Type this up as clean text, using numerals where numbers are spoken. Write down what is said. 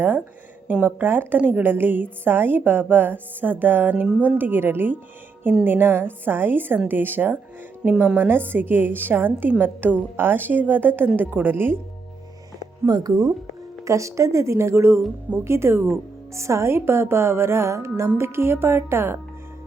ನಿಮ್ಮ ಪ್ರಾರ್ಥನೆಗಳಲ್ಲಿ ಸಾಯಿಬಾಬಾ ಸದಾ ನಿಮ್ಮೊಂದಿಗಿರಲಿ. ಇಂದಿನ ಸಾಯಿ ಸಂದೇಶ ನಿಮ್ಮ ಮನಸ್ಸಿಗೆ ಶಾಂತಿ ಮತ್ತು ಆಶೀರ್ವಾದ ತಂದುಕೊಡಲಿ. ಮಗು, ಕಷ್ಟದ ದಿನಗಳು ಮುಗಿದವು. ಸಾಯಿಬಾಬಾ ಅವರ ನಂಬಿಕೆಯ ಪಾಠ.